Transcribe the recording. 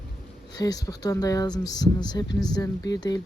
Facebook'tan da yazmışsınız. Hepinizden bir değil.